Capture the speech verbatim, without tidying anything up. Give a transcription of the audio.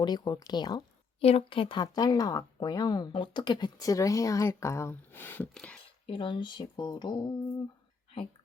오리고 올게요. 이렇게 다 잘라왔고요. 어떻게 배치를 해야 할까요? 이런 식으로.